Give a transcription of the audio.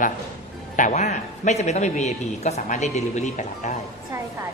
แต่ว่าไม่จำเป็นต้องเป็น VIP ก็สามารถเรียก Delivery ไปรับได้ ใช่ค่ะ。